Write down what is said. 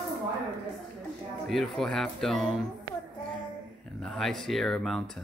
Beautiful half dome and the High Sierra Mountains.